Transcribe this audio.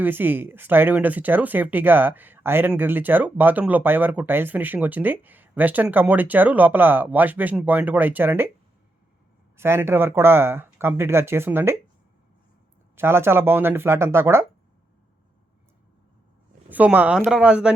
PVC slide Windows ఇచ్చారు. సేఫ్టీగా iron grill ఇచ్చారు. బాత్రూంలో పై వరకు టైల్స్ ఫినిషింగ్ వచ్చింది. వెస్టర్న్ కమోడ్ ఇచ్చారు. లోపల wash basin point కూడా ఇచ్చారండి. శానిటరీ వర్క్ కూడా కంప్లీట్గా చేసిందండి. చాలా చాలా బాగుందండి ఫ్లాట్ అంతా కూడా. సో మా ఆంధ్ర రాజధాని.